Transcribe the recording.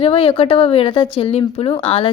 21వ విడత చెల్లింపులు.